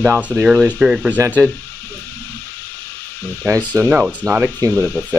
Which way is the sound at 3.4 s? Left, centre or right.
Right.